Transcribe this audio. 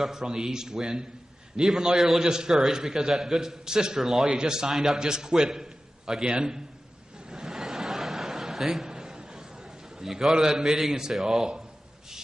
From the east wind. And even though you're a little discouraged because that good sister-in-law you just signed up just quit again. See? And you go to that meeting and say, oh,